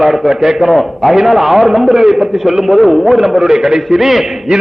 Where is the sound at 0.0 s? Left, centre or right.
Centre.